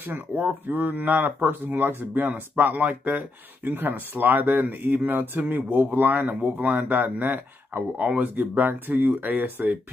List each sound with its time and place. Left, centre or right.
0.0 s speech: right